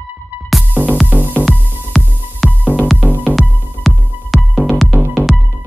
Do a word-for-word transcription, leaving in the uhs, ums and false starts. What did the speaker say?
(no speech)